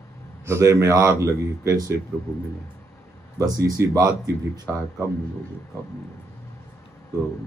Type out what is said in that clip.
हृदय में आग लगी, कैसे प्रभु मिले, बस इसी बात की भिक्षा है, कब मिलोगे कब मिलोगे। तो।